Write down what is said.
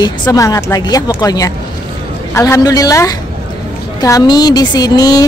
Semangat lagi ya pokoknya. Alhamdulillah kami di sini.